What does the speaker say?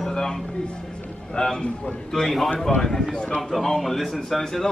That I'm doing hi-fi, and he used to come to home and listen. So he said,